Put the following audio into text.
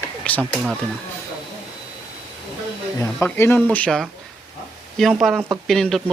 Example natin. Ayan. Pag inon mo siya, yung parang pag pinindot mo.